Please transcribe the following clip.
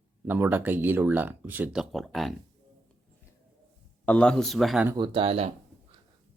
നമ്മുടെ കയ്യിലുള്ള വിശുദ്ധ ഖുർആൻ. അള്ളാഹു സുബ്ഹാനഹു തആല.